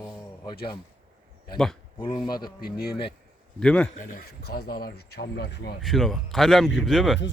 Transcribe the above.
Hocam yani Bak. Bulunmadık bir nimet. Değil mi? Yani şu Kazdağlar, şu çamlar şu an. Şuna bak. Kalem gibi değil mi?